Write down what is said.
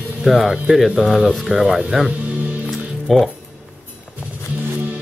Так, теперь это надо вскрывать, да? О!